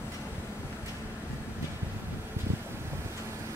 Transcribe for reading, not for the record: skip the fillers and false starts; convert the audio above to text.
(no speech)